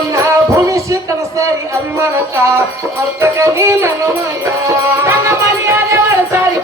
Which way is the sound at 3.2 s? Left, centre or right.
Right.